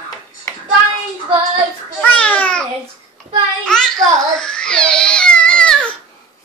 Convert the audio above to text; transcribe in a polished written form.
SpongeBob SquarePants, SpongeBob SquarePants.